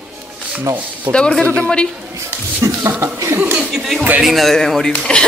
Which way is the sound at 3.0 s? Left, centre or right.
Right.